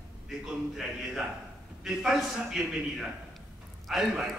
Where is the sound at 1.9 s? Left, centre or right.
Centre.